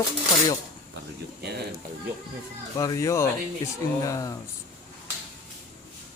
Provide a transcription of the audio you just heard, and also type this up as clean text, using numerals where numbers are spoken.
Paryok. Paryok yan, paryok. Paryok is in the house.